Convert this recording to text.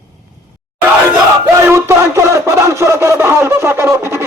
এই উত্তরাঞ্চলের প্রধান সড়কের বেহাল দশা কেন বিজেপি?